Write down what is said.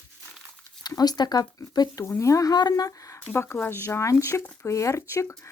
Ось така петунія гарна, баклажанчик, перчик.